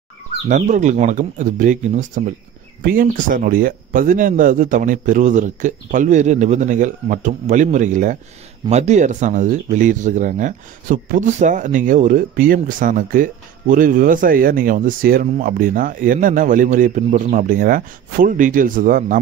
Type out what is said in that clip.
நண்பர்களுக்கு வணக்கம். இது breaking news Tamil. PM கிசானுடைய 15வது தவணை பெறுவதற்கு பல்வேறு நிபந்தனைகள் மற்றும் வழிமுறைகளை மத்திய அரசானது வெளியிட்டிருக்கிறாங்க. ஸோ புதுசாக நீங்கள் ஒரு பிஎம் கிசானுக்கு ஒரு விவசாயியாக நீங்கள் வந்து சேரணும் அப்படின்னா என்னென்ன வழிமுறையை பின்பற்றணும் அப்படிங்கிற ஃபுல் டீட்டெயில்ஸு தான்.